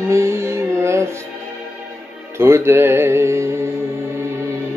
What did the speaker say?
Me rest today.